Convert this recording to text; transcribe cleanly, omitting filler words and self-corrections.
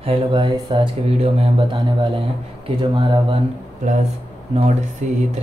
Hello guys, आज के video में हम बताने वाले हैं कि जो हमारा OnePlus Nord CE3।